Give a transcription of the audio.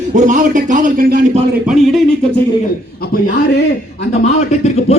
ஒரு மாவட்ட காவல் கண்காணிப்பாளரை பணி இடைநீக்கம் செய்கிறீர்கள். அப்ப யாரு அந்த மாவட்டத்திற்கு?